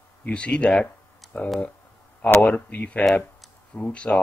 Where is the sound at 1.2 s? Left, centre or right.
Centre.